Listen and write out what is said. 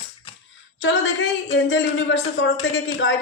চলো দেখেই এঞ্জেল ইউনিভার্সের তরফ থেকে কি গাইড।